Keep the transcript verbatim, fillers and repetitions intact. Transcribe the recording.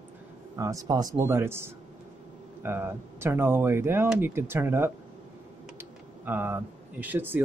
Uh, it's possible that it's uh, turned all the way down. You can turn it up. Uh, you should see